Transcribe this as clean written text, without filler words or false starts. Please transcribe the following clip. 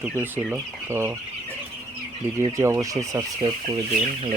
এটুকুই ছিল। তো ভিডিওটি অবশ্যই সাবস্ক্রাইব করে দিন।